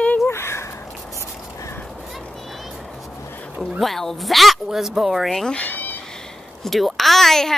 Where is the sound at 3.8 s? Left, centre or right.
Centre.